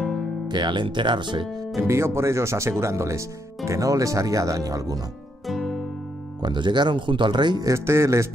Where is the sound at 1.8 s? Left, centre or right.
Right.